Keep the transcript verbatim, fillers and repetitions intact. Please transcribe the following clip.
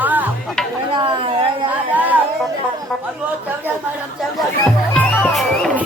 ஐயோ, தேவையா மேடம், தேவையா மேடம்.